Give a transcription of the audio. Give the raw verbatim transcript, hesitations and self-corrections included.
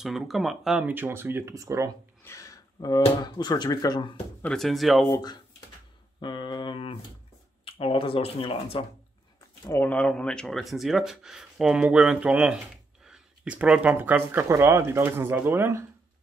Svojim rukama, a mi ćemo se vidjeti uskoro. Uh, uskoro će biti, kažem, recenzija ovog um, alata za oštrenje lanca. Ovo naravno nećemo recenzirati. Ovo mogu eventualno isprobati pa vam pokazati kako radi, da li sam zadovoljan.